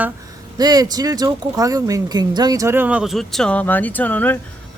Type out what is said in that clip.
네, 질 좋고 가격 굉장히 저렴하고 좋죠. 12,000원을.